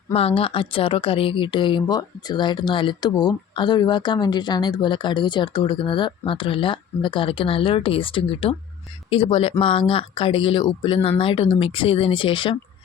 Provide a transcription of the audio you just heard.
മാങ്ങ അച്ചാറോ കറിയൊക്കെ ഇട്ട് കഴിയുമ്പോൾ ചെറുതായിട്ടൊന്ന് അലുത്തു പോവും. അത് ഒഴിവാക്കാൻ വേണ്ടിയിട്ടാണ് ഇതുപോലെ കടുക് ചേർത്ത് കൊടുക്കുന്നത്. മാത്രമല്ല നമ്മുടെ കറിക്ക് നല്ലൊരു ടേസ്റ്റും കിട്ടും. ഇതുപോലെ മാങ്ങ കടുകിലും ഉപ്പിലും നന്നായിട്ടൊന്ന് മിക്സ് ചെയ്തതിന് ശേഷം.